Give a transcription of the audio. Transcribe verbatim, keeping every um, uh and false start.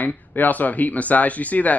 They also have heat massage. You see that?